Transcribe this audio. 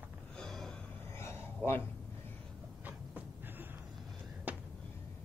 One.